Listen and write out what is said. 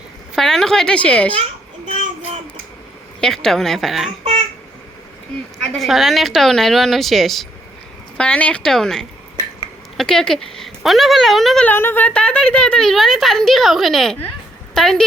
ফারানো কয়টা শেষ? একটাও নাই ফারান। ফারান একটাও নাই, রুয়ানো শেষ। ফারান একটাও নাই। ওকে ওকে, অন্য ফেলা, অন্য ফেলা, অন্য ফেলা, তাড়াতাড়ি তাড়াতাড়ি। রুয়ানি তারিন দি খাও ওখানে, তারিন দি।